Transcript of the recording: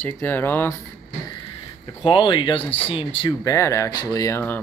Take that off. The quality doesn't seem too bad, actually.